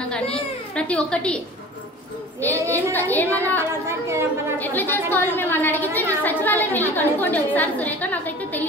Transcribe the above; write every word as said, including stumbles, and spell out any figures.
కానీ ప్రతి ఒక్కటి ఏమన్నా ఎట్లా చేసుకోవాలి మేము అని అడిగితే మీరు సచివాలయం వెళ్ళి కనుక్కోండి ఒకసారి సురేఖ, నాకైతే తెలియదు.